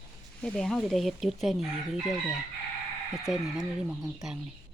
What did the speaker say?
ยายแบเฮาสิได้เฮ็ดจุดใส่นี่อยู่เด้ยายแบ เฮ็ดใส่นี่นำอยู่ที่หม่องกลางๆ นี่